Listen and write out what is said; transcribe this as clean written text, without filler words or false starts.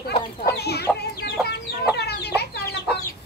जान्छ।